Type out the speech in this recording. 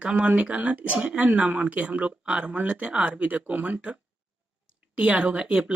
का मान निकालना, तो इसमें एन ना मान के हम लोग आर मान लेते हैं, R be the common term। TR होगा ए।